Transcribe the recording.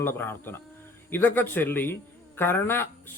പ്രാർത്ഥന. ഇതൊക്കെ ചൊല്ലി കരണ